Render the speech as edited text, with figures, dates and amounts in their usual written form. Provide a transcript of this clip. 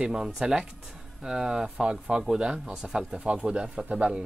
Sier man select fag fagkode, altså feltet fagkode fra tabellen.